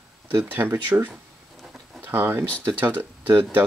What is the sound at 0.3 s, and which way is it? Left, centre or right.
Speech, right.